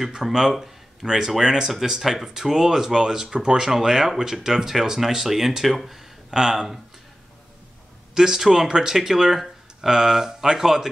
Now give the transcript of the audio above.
To promote and raise awareness of this type of tool, as well as proportional layout, which it dovetails nicely into. This tool in particular, I call it the